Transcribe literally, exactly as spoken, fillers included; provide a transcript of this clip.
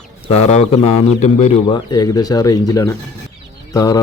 താറാവൊക്കെ നാനൂറ്റമ്പത് രൂപ, ഏകദേശം ആ റേഞ്ചിലാണ്. താറാവ്.